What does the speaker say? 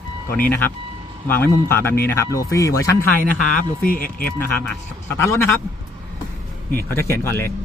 ตัวนี้นะครับ วางไว้มุมขวาแบบนี้นะครับลูฟี่เวอร์ชันไทยนะครับลูฟี่ XF นะครับอ่ะสตาร์ทรถนะครับ นี่เขาจะเขียนก่อนเลย